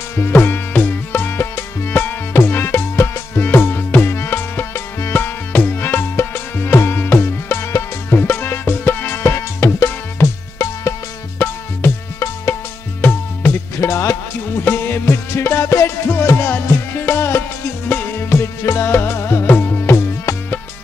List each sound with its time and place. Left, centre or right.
0.1 s music: left
9.2 s music: left
13.7 s music: left
14.6 s music: left
16.1 s music: left